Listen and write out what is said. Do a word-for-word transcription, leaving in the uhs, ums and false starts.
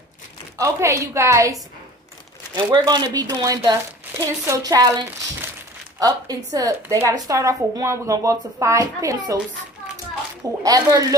Okay, you guys. And we're gonna be doing the pencil challenge up into, they gotta start off with one. We're gonna go up to five pencils. Whoever